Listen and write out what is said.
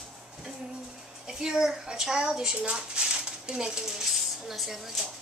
If you're a child, you should not be making this unless you have an adult.